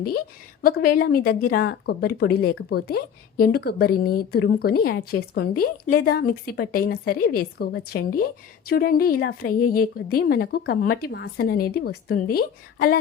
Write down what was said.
ఒకవేళ మీ దగ్గర కొబ్బరి పొడి లేకపోతే ఎండు కొబ్బరిని తురుముకొని యాడ్ చేసుకోండి, లేదా మిక్సీ పట్టైనా సరే వేసుకోవచ్చండి. చూడండి, ఇలా ఫ్రై అయ్యే కొద్దీ మనకు కమ్మటి వాసన అనేది వస్తుంది. అలా.